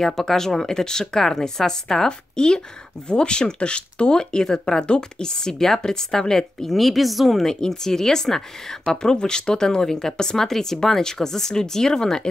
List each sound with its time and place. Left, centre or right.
0.0 s speech: centre
6.8 s speech: centre
7.4 s speech: centre